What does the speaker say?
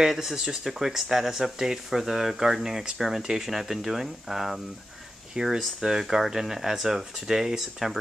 Okay, this is just a quick status update for the gardening experimentation I've been doing. Here is the garden as of today, September